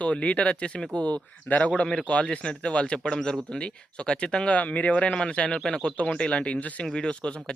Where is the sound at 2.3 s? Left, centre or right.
Left.